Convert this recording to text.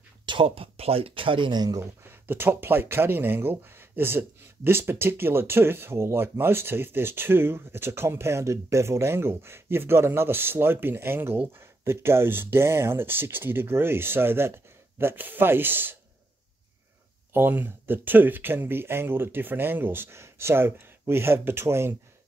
Top plate cutting angle. The top plate cutting angle is that this particular tooth, or like most teeth, there's two, it's a compounded beveled angle. You've got another sloping angle that goes down at 60 degrees. So that face on the tooth can be angled at different angles. So we have between